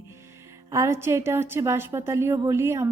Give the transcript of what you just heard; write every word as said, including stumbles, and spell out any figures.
আর হচ্ছে এটা হচ্ছে বাঁশপাতালিও বলি।